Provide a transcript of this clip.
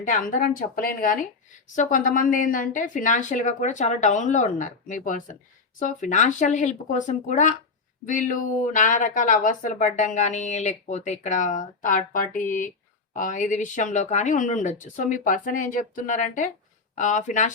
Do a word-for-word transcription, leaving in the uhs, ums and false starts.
అంటే అందరని చెప్పలేను కానీ, సో కొంతమంది ఏంటంటే ఫినాన్షియల్గా కూడా చాలా డౌన్లో ఉన్నారు మీ person. So financial help కోసం కూడా వీళ్ళు నానా రకాల అవస్థలు పడ్డం కానీ, లేకపోతే ఇక్కడ థర్డ్ పార్టీ ఇది విషయంలో కానీ ఉండుండొచ్చు. సో మీ పర్సన్ ఏం చెప్తున్నారంటే ఫినాన్షియల్.